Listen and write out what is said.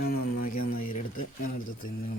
നന്നാക്കി നന്നായി എടുത്ത് ഇങ്ങനെ എടുത്ത് തിന്നു.